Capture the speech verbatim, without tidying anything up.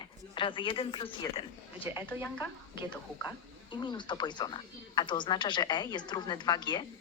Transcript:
Razy jeden plus jeden, gdzie E to Younga, G to Hooke'a i minus to Poissona. A to oznacza, że E jest równe dwa G.